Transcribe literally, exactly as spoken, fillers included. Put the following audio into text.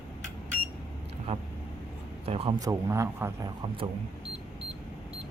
นะครับ ใส่ความสูงนะฮะใส่ความสูง